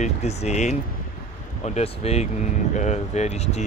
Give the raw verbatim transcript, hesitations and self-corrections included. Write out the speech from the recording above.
Gesehen und deswegen äh, werde ich die